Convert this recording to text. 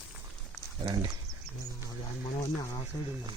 రండి. మనం అన్నీ ఆ సైడ్ ఉన్నాయి.